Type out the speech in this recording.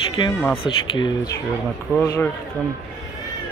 Масочки чернокожих там.